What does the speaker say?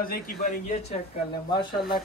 मजे की बनेंगी, ये चेक कर लें माशाल्लाह।